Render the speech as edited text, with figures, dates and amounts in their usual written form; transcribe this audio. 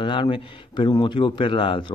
Allarme per un motivo o per l'altro.